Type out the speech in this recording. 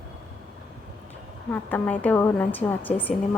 మా అత్తమ్మ అయితే ఊరు నుంచి వచ్చేసింది.